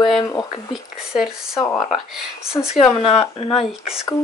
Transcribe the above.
H&M och byxor Zara. Sen ska jag ha mina Nike-skor.